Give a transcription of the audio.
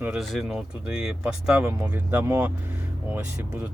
Резину туди поставимо, віддамо. Ось, і будуть.